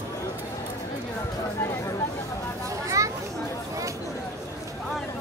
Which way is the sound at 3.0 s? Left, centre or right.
Right.